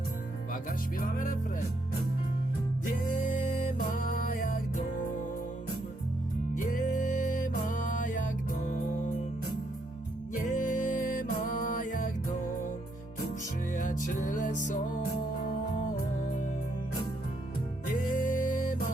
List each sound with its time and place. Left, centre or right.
0.5 s music: left
2.8 s music: left
6.6 s music: left
10.3 s music: left
13.7 s music: left
17.8 s music: left